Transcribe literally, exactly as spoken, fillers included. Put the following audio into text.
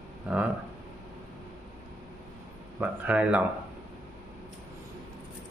Đó, mặt hai lòng.